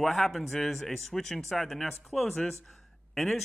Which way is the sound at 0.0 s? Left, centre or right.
Centre.